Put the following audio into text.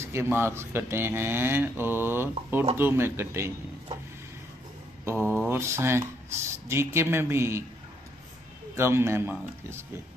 के मार्क्स कटे हैं और उर्दू में कटे हैं और जीके में भी कम है मार्क्स इसके।